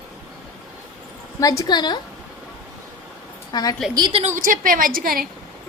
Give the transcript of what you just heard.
మజ్జిగను అనట్లే. గీత నువ్వు చెప్పే మజ్జిగనే.